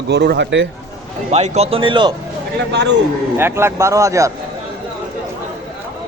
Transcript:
গরুর হাটে। ভাই কত নিল? 1,12,000।